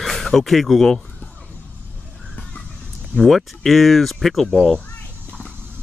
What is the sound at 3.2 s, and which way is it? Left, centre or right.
Speech, centre.